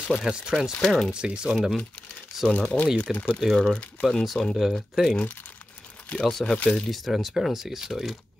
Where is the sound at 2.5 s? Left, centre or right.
Left.